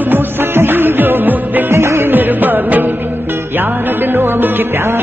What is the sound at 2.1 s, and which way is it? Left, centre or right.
Music, right.